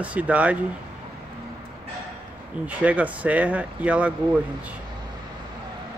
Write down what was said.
A cidade enxerga a serra e a lagoa, gente.